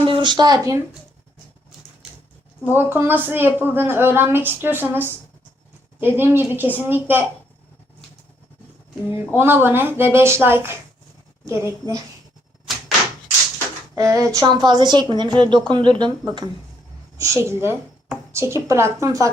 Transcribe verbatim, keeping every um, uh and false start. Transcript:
Bir vuruş daha yapayım. Bu okun nasıl yapıldığını öğrenmek istiyorsanız dediğim gibi kesinlikle on abone ve beş like gerekli. Evet, şu an fazla çekmedim. Şöyle dokundurdum. Bakın. Şu şekilde. Çekip bıraktım. Fakat